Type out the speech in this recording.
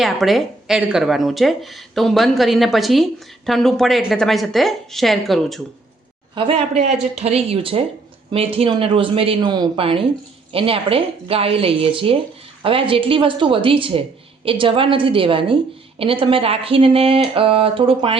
આપણે એડ કરવાનું છે. તો હું બંધ કરીને પછી ઠંડુ પડે એટલે તમારી સાથે શેર કરું છું. હવે આપણે આ જે ઠરી ગયું છે મેથીનું અને રોઝમેરીનું પાણી, એને આપણે ગાળી લઈએ છીએ. હવે આ જેટલી વસ્તુ વધી છે એ જવા નથી દેવાની, એને તમે રાખીને એને થોડું પાણી.